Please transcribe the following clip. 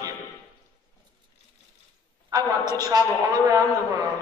I want to travel all around the world.